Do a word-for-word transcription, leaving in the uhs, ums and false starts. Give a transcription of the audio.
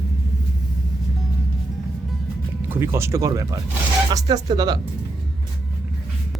খুবই কষ্টকর ব্যাপার। আস্তে আস্তে দাদা।